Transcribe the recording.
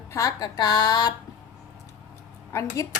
ผักกาด อันหยิบ